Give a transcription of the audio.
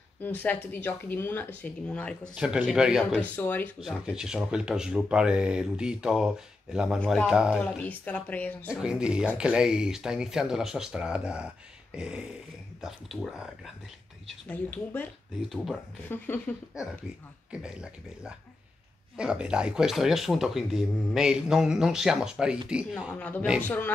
Un set di giochi di Munari, cosa sto dicendo? Sempre in libreria, Di Montessori, scusate. Sì, che ci sono quelli per sviluppare l'udito, la manualità. Il tatto, la vista, la presa, insomma. E quindi anche lei sta iniziando la sua strada da futura grande lettrice. Da youtuber. Da youtuber anche. Era qui, che bella, che bella. E vabbè, dai, questo è il riassunto, quindi mail, non siamo spariti. No, no, dobbiamo solo un